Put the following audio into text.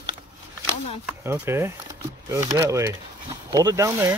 Hold on. Okay. Goes that way. Hold it down there.